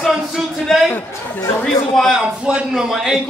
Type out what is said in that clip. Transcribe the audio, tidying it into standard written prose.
Sunsuit today. The reason why I'm flooding on my ankle.